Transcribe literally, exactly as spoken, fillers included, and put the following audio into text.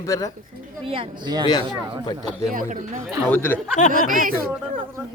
పేరా? రియాన్స్. పట్టేద్దేమో ఇది. ఆ, వద్దులే.